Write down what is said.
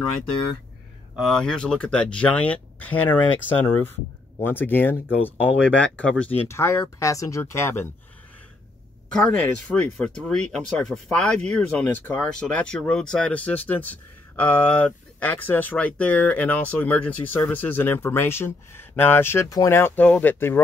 Right there. Here's a look at that giant panoramic sunroof. Once again, goes all the way back, covers the entire passenger cabin. CarNet is free for 5 years on this car. So that's your roadside assistance access right there, and also emergency services and information. Now, I should point out, though, that the